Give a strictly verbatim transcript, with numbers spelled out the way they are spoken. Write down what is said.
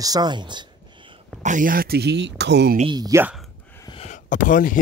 Signs. Ayatihi Koniya. Upon his.